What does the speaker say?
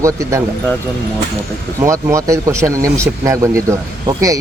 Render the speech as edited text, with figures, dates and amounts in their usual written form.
ಗೊತ್ತಿದ್ದಂಗೆ? ಅಂದಾಜು ಒಂದು 30-35. 30-35 ಕ್ವಶನ್ ನಿಮ್ಮ ಶಿಫ್ಟ್ನಾಗ ಬಂದಿದ್ದು. ಓಕೆ.